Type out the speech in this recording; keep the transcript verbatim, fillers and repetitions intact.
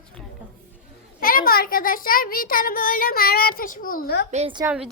Merhaba arkadaşlar. Bir tane böyle mermer taşı bulduk. Biz şu an.